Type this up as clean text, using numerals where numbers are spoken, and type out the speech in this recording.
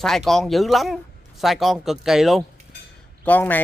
Size con dữ lắm, size con cực kỳ luôn. Con này.